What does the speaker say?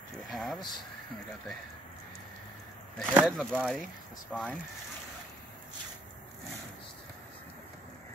Two halves. And we got the head and the body, the spine. And just